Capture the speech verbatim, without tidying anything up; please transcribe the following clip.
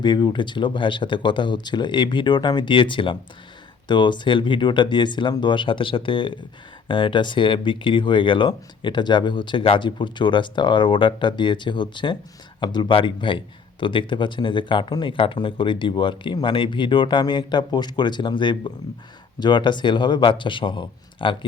Baby উঠেছিল, ভাইয়ের সাথে কথা হচ্ছিল। এই ভিডিওটা আমি দিয়েছিলাম, তো সেল ভিডিওটা দিয়েছিলাম, দেওয়ার সাথে সাথে এটা সে বিক্রি হয়ে গেল। এটা যাবে হচ্ছে গাজীপুর চৌরাস্তা, আর অর্ডারটা দিয়েছে হচ্ছে আব্দুল বারিক ভাই। তো দেখতে পাচ্ছেন এই যে কার্টুন, এই কার্টুনে করে দিব আর কি। মানে এই ভিডিওটা আমি একটা পোস্ট করেছিলাম যে জোড়াটা সেল হবে বাচ্চা সহ আর কি।